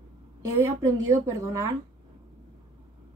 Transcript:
He aprendido a perdonar.